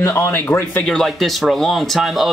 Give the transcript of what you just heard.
On a great figure like this for a long time.